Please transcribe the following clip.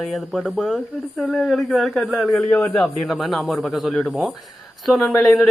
அது படம் எனக்கு வேறு கண்ணில் அழுகழுக வருது அப்படின்ற மாதிரி நாம ஒரு பக்கம் சொல்லிவிட்டு போவோம். ஸோ நண்பர்களே, இந்த.